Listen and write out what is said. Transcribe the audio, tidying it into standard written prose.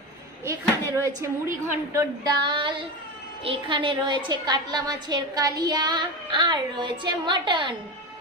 এখানে রয়েছে মুড়ি ঘন্টর ডাল, এখানে রয়েছে কাতলা মাছের কালিয়া, আর রয়েছে মাটন।